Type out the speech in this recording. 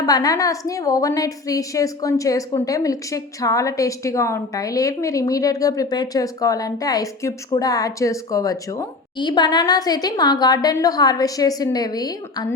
బనానాస్ని over night freeze చేసుకొని చేసుకుంటే milk shake చాలా టేస్టీగా ఉంటాయి. లేదు మీరు ఇమీడియట్గా ప్రిపేర్ చేసుకోవాలంటే ఐస్ క్యూబ్స్ కూడా యాడ్ చేసుకోవచ్చు. ఈ బనానాస్ అయితే మా గార్డెన్లో హార్వెస్ట్ చేసిండేవి.